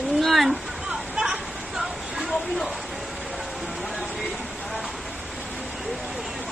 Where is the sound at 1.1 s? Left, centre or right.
Centre.